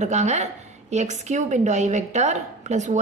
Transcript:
இருக்காங்க. X cube into I vector plus.